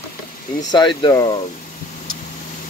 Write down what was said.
Inside the